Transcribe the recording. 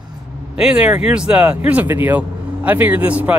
Hey there, here's a video. I figured this is probably